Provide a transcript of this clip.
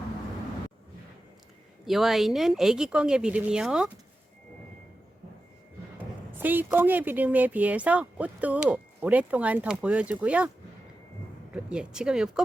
이 아이는 애기 꽁에 비름이요. 세이 꽁에 비름에 비해서 꽃도 오랫동안 더 보여주고요. 예, 지금 이